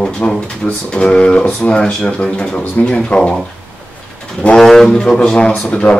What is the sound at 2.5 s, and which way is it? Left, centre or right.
Speech, left.